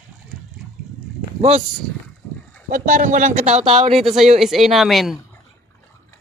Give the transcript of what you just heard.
Boss, ba't parang walang katao-tao dito sa USA namin?